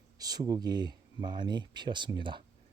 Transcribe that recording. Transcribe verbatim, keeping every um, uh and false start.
수국이 많이 피었습니다.